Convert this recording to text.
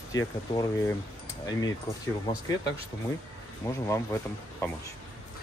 Те, которые имеют квартиру в Москве, так что мы можем вам в этом помочь.